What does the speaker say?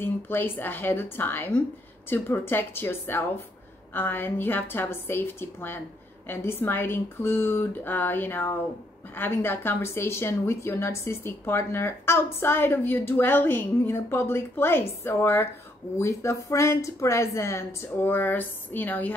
In place ahead of time to protect yourself, and you have to have a safety plan. And this might include, you know, having that conversation with your narcissistic partner outside of your dwelling in a public place, or with a friend present, or, you know, you